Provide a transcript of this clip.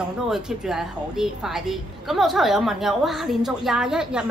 都會 keep 住係好啲、快啲。咁我初頭有問嘅，哇！連續21日。